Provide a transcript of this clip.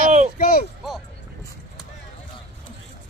Let's go.